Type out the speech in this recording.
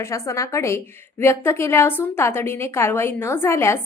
प्रशासनाकडे व्यक्त केल्या असून तातडीने कारवाई न झाल्यास.